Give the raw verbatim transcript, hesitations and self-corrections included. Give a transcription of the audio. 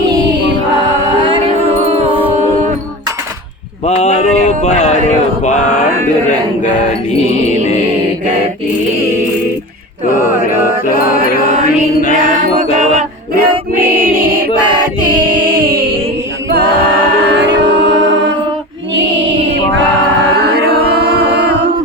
ಬಾರೋ ಬಾರೋ ಪಾಂಡುರಂಗ ನೀನೇ ಗತಿ, ತೋರೋ ತೋರೋ ನಿನ್ನ ಮುಖವ ರುಕ್ಮಿಣಿಪತಿ. ಬಾರೋ ನೀ ಬಾರೋ.